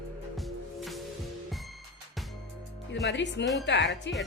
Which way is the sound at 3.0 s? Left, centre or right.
Left.